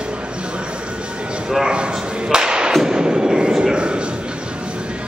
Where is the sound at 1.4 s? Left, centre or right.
Centre.